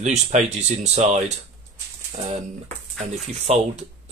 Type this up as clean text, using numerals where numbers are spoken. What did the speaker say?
Loose pages inside, and if you fold